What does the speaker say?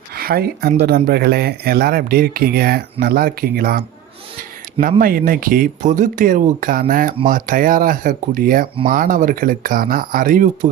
Hi அன்பு நண்பர்களே, எல்லாரும் எப்படி இருக்கீங்க? நல்லா இருக்கீங்களா? நம்ம இன்னைக்கு பொது தேர்வுக்கான தயாராகக்கூடிய மாணவர்களுக்கான அறிவிப்பு.